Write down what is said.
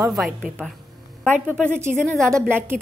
और white paper. White paper से चीज़ें ना ज़्यादा ब्लैक की।